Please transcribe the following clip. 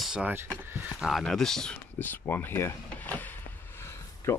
Side. Ah, now this one here got